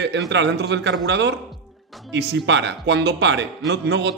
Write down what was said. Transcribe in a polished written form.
Entrar dentro del carburador y si para, cuando pare, no